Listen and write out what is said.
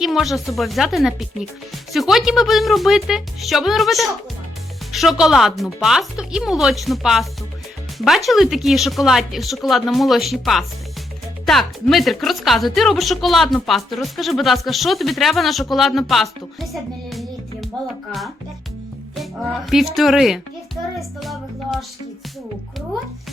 Можна з собою взяти на пікнік. Сьогодні ми будемо робити, що будемо робити? Шоколад. Шоколадну пасту і молочну пасту. Бачили такі шоколадно-молочні пасти? Так, Дмитрик, розказуй, ти робиш шоколадну пасту. Розкажи, будь ласка, що тобі треба на шоколадну пасту? 50 мл молока. Півтори. 1,5 столових ложки цукру.